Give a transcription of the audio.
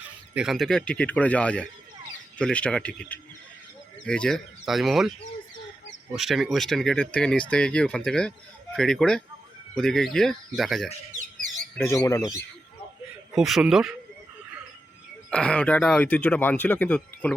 এখান থেকে টিকিট করে যাওয়া যায়, 40 টাকা টিকিট। এই যে তাজমহল, ওয়েস্টার্ন গেটের থেকে নিচ থেকে গিয়ে ওখান থেকে ফেরি করে ওদিকে গিয়ে দেখা যায়। এটা যমুনা নদী, খুব সুন্দর। ওটা একটা ঐতিহ্যটা বান ছিল, কিন্তু কোনো।